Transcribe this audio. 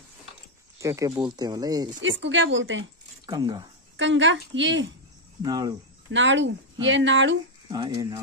क्या क्या बोलते हैं मतलब इसको क्या बोलते हैं? कंगा। कंगा। ये नाड़ू। नाड़ू, ये नाड़ू। हाँ, ये नाड़ू।